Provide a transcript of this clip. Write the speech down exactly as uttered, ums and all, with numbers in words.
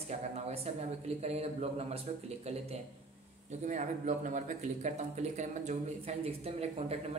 क्या करना होगा, ऐसे आप यहाँ पे क्लिक करेंगे तो ब्लॉक नंबर्स पे क्लिक कर लेते हैं, जो कि मैं यहाँ पे ब्लॉक नंबर पे क्लिक करता हूँ। क्लिक करने के बाद जो भी फ्रेंड दिखते हैं मेरे कॉन्टैक्ट नंबर।